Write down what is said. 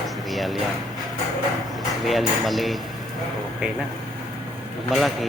6 riyal yan. 6 riyal yung maliit. Okay na. Yung malaki,